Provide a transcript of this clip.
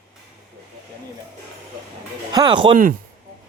แค่นี้แหละ ห้าคน